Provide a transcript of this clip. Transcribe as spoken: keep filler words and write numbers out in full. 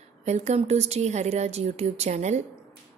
Welcome to Sri Hariraj YouTube channel.